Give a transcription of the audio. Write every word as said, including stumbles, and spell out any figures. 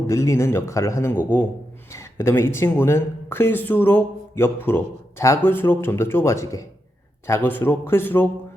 늘리는 역할을 하는 거고, 그 다음에 이 친구는 클수록 옆으로, 작을수록 좀 더 좁아지게, 작을수록 클수록.